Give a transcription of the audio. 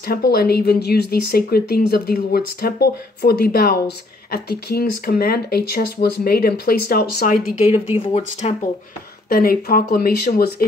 Temple and even used the sacred things of the Lord's temple for the Baals. At the king's command, a chest was made and placed outside the gate of the Lord's temple. Then a proclamation was